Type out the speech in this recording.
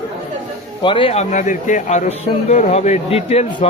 পরে আপনাদেরকে আরো সুন্দরভাবে ডিটেলস।